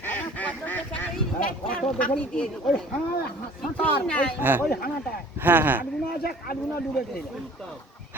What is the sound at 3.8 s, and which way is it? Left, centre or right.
Speech, left.